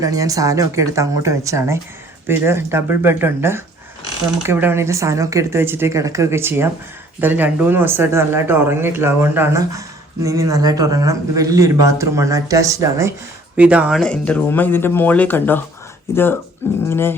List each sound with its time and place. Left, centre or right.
0.0 s speech: centre
16.9 s dog: centre